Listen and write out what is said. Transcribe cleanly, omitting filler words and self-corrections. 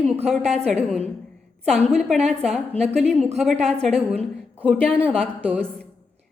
मुखवटा चढवून, चांगुलपणाचा नकली मुखवटा चढवून खोट्यानं वागतोस.